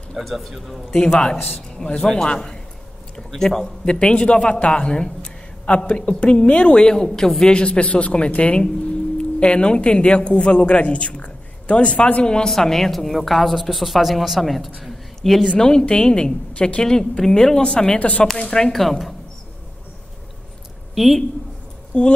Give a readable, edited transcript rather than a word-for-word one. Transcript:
É o desafio do... Tem vários, mas vamos lá. Depende do avatar, né? O primeiro erro que eu vejo as pessoas cometerem é não entender a curva logarítmica. Então eles fazem um lançamento, no meu caso as pessoas fazem um lançamento, e eles não entendem que aquele primeiro lançamento é só para entrar em campo. E o